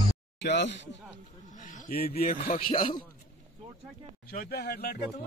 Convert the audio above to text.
ये भी है खोखशाल।